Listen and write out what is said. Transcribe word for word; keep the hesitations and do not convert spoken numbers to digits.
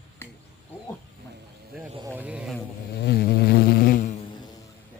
โอ้ไม่ ได้พอยังไง